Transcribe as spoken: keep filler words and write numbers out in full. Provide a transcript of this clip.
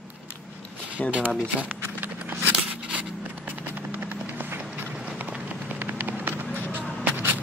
Ini udah nggak bisa.